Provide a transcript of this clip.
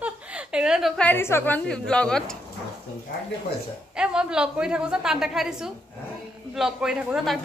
সেইকাৰণে দেখুৱাই দিছোঁ অকণমান ব্লগত। কাক দেখুৱাইছা? মই ব্লগ কৰি থাকোঁ যে, তাত দেখাই দিছোঁ। ব্লগ কৰি থাকোঁ যে তাক।